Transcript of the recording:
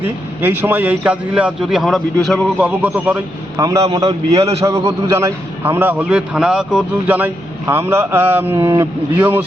এই সময় এই কাজগুলো যদি আমরা বিডিও সাহেবকে অবগত করি, আমরা মোটামুটি বিএলও সাহেবকেও জানাই, আমরা হলদিবাড়ি থানাকেও জানাই, আমরা বিএমও।